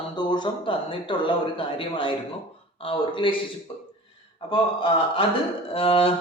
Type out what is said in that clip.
സന്തോഷം തന്നിട്ടുള്ള ഒരു കാര്യമായിരുന്നു ആ ഒരു റിലേഷൻഷിപ്പ്. അപ്പോൾ അത്.